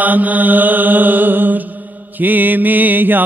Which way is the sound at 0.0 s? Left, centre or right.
Right.